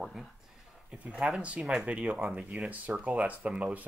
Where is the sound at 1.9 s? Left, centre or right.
Right.